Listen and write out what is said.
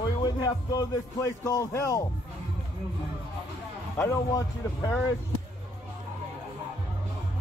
We wouldn't have to go to this place called hell. I don't want you to perish.